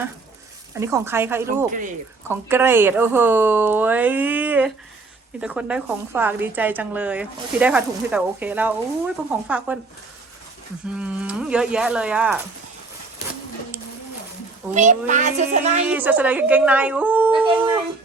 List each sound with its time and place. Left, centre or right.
0.7 s a woman's voice: centre
10.9 s a woman's voice: centre
14.7 s speech: centre
15.9 s a woman's voice: centre